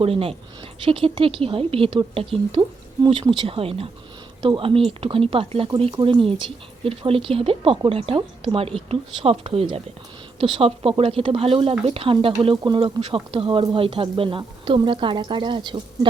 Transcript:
করে নেয়, সেক্ষেত্রে কি হয়, ভেতরটা কিন্তু মুচমুচে হয় না। তো আমি একটুখানি পাতলা করেই করে নিয়েছি। এর ফলে কী হবে, পকোড়াটাও তোমার একটু সফট হয়ে যাবে। তো সফট পকোড়া খেতে ভালোও লাগবে, ঠান্ডা হলেও কোনো রকম শক্ত হওয়ার ভয় থাকবে না। তোমরা কারা কারা আছো?